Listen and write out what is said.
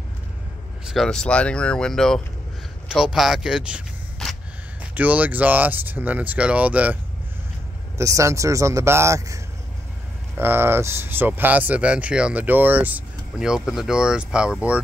It's got a sliding rear window, tow package, dual exhaust, and then it's got all the sensors on the back. So passive entry on the doors. When you open the doors, power board.